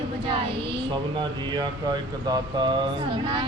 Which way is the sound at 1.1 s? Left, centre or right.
Centre.